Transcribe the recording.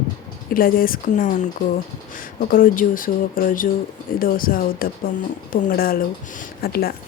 ఇలా చేసుకున్నాం అనుకో, ఒకరోజు జ్యూసు, ఒకరోజు దోశ, ఉత్తప్పము, పొంగడాలు అట్లా.